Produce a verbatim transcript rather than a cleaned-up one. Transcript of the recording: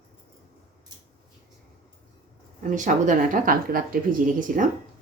আমি সাবুদানাটা কালকে রাত্রে ভিজিয়ে রেখেছিলাম।